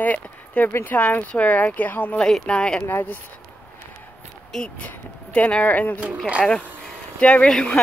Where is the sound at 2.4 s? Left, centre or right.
Centre.